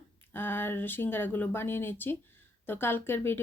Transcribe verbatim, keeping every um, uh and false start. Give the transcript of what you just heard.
আর সিঙ্গারাগুলো বানিয়ে নিচ্ছি। তো কালকের ভিডিও।